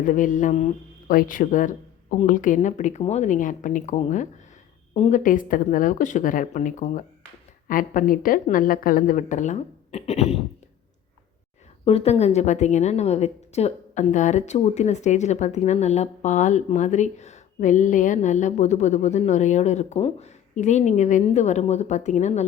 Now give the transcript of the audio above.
வெல்லம், white sugar, உங்களுக்கு என்ன பிடிக்குமோ அதை நீங்கள் ஆட் பண்ணிக்கோங்க. உங்கள் டேஸ்ட் தகுந்த அளவுக்கு சுகர் ஆட் பண்ணிக்கோங்க. ஆட் பண்ணிவிட்டு நல்லா கலந்து விட்டுறலாம். உளுத்தங்கஞ்சி பார்த்திங்கன்னா நம்ம வச்ச அந்த அரைச்சி ஊற்றின ஸ்டேஜில் பார்த்திங்கன்னா நல்லா பால் மாதிரி வெள்ளையாக நல்லா பொது பொது பொது நுரையோடு இருக்கும். இதே நீங்கள் வெந்து வரும்போது பார்த்திங்கன்னா நல்லா.